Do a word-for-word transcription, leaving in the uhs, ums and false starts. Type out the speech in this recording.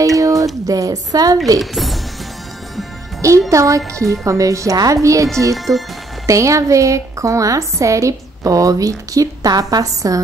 Dessa vez? Então aqui, como eu já havia dito, tem a ver com a série P O V que tá passando.